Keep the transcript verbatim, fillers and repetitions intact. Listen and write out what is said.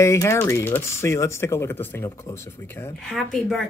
Hey, Harry, let's see. Let's take a look at this thing up close if we can. Happy birthday.